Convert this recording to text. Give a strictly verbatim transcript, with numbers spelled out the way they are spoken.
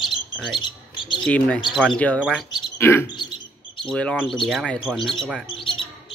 Đấy, chim này thuần chưa các bác? Nuôi lon từ bé này thuần lắm các bạn.